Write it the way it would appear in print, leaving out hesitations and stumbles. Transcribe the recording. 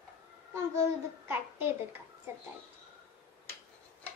നമുക്ക് ഇത് കട്ട് ചെയ്തെടുക്കാം ചെറുതായിട്ട്.